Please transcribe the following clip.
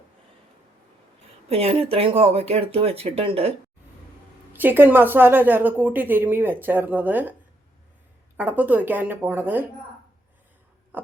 അപ്പോൾ ഞാൻ ഇത്രയും കോവയ്ക്ക എടുത്ത് വെച്ചിട്ടുണ്ട്. ചിക്കൻ മസാല ചേർത്ത് കൂട്ടി തിരുമ്മി വെച്ചേർന്നത് അടപ്പത്ത് വയ്ക്കാൻ പോണത്.